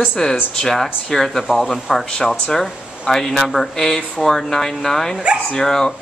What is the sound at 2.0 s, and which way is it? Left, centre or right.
Speech, centre.